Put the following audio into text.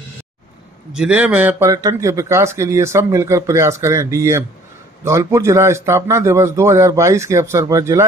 जिले में पर्यटन के विकास के लिए सब मिलकर प्रयास करें। डीएम। धौलपुर जिला स्थापना दिवस 2022 के अवसर पर जिला।